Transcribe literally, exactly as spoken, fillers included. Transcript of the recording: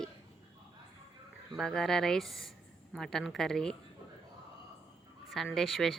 Bagara rice, mutton curry, Sunday special.